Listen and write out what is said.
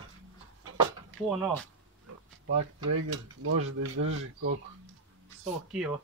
Puno. Pak Traeger može da izdrži koliko? 100 kila.